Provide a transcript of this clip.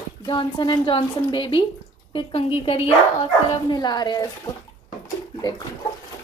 Johnson and Johnson baby, फिर कंघी करी है और फिर अब नहला रहे हैं इसको। देखो।